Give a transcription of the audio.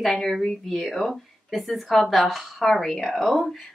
Grinder review. This is called the Hario.